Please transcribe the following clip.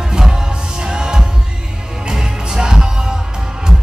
Tower.